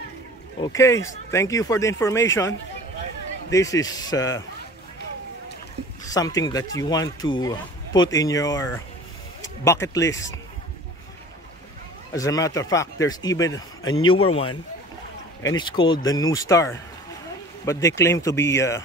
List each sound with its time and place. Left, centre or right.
0.6 s speech: centre
6.0 s speech: centre
12.1 s speech: centre
14.1 s speech: left
15.5 s speech: centre